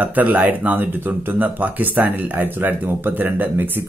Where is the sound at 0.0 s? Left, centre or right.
Right.